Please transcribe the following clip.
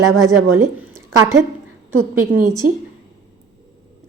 ভাজা বলে। কাঠের টুথপিক নিয়েছি।